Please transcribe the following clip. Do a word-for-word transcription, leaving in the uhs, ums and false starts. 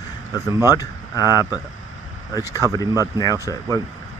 of the mud, uh, but it's covered in mud now, so it won't.